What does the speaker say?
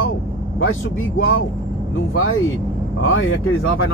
Vai subir igual. Não vai. Ai, aqueles lá vai.